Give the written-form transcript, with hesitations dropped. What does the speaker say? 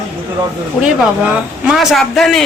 ওরে বাবা, মা সাবধানে।